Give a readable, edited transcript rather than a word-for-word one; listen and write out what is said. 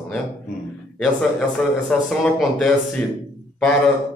Né? Essa ação ela acontece para